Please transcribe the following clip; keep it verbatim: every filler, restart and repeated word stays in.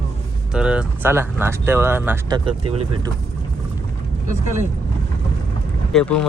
तर चला, नाश्ता नाश्ता करते वेळी भेटू. डेपो.